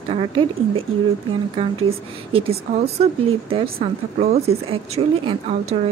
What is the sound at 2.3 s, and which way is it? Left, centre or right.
Speech, right.